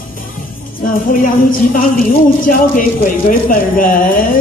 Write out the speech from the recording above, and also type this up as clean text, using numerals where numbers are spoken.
那凤梨大叔，请把礼物交给鬼鬼本人。